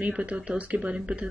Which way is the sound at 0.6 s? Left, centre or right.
Right.